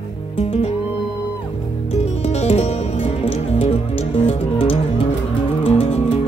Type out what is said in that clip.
(no speech)